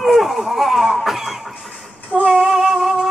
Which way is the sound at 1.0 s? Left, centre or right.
Centre.